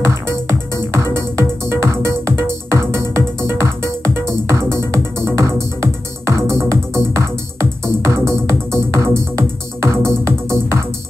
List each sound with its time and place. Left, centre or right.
0.0 s music: right